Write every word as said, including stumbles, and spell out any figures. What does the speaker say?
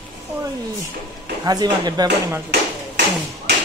ওই হাজি মার্কেট, ব্যাপারী মার্কেট। হুম।